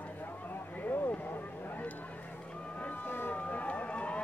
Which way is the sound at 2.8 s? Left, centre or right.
Left.